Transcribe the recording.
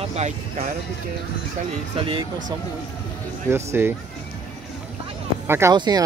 Uma bike cara, porque isso ali consome muito. Eu sei. A carrocinha.